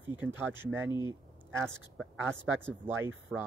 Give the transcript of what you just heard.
You can touch many aspects of life, from